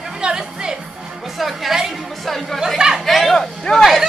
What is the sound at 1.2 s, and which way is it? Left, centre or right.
A woman's voice, centre.